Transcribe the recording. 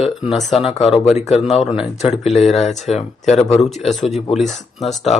નશાના કારોબારી કરનારોને ઝડપી લઈ રહ્યા છે. ત્યારે ભરૂચ એસઓજી પોલીસના સ્ટાફ.